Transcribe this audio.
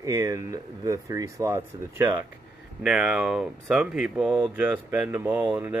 in the three slots of the chuck. Now, some people just bend them all in an